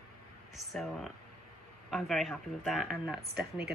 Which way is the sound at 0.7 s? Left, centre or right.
Centre.